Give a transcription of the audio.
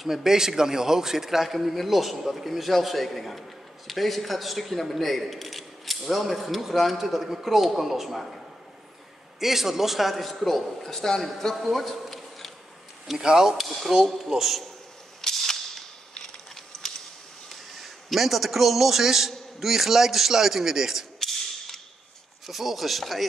Als mijn basic dan heel hoog zit, krijg ik hem niet meer los, omdat ik in mijn zelfzekering hou. Dus de basic gaat een stukje naar beneden. Maar wel met genoeg ruimte dat ik mijn krol kan losmaken. Eerst wat losgaat is de krol. Ik ga staan in de trappoort en ik haal de krol los. Op het moment dat de krol los is, doe je gelijk de sluiting weer dicht. Vervolgens ga je